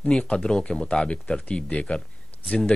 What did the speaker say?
अपनी कदरों के मुताबिक तरतीब देकर।